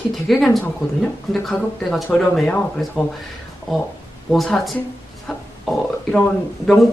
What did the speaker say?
되게 괜찮거든요. 근데 가격대가 저렴해요. 그래서 뭐 사지? 이런